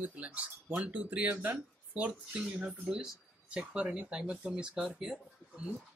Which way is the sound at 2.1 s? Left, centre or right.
Centre.